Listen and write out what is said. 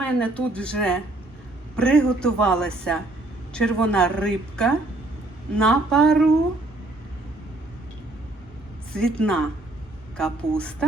У мене тут вже приготувалася червона рибка на пару, цвітна капуста.